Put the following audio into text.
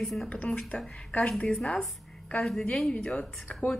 Потому что каждый из нас каждый день ведет какую-то